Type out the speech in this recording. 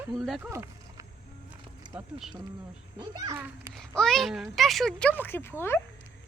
ফুল দেখো কত সুন্দর। ওইটা সূর্যমুখী ফুল।